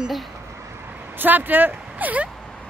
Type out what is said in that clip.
Chapter.